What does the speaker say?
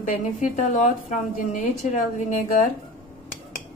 Benefit a lot from the natural vinegar.